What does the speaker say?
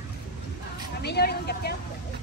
Mẹ vô đi con chụp cho.